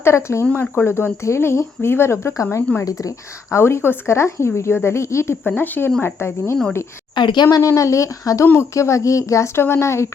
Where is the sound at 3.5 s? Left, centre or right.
Left.